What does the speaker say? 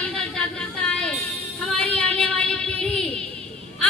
अंदर जागरूकता आए, हमारी आने वाली पीढ़ी।